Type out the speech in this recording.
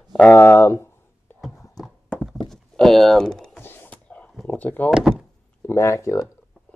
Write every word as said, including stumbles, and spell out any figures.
Um, um, what's it called? Immaculate.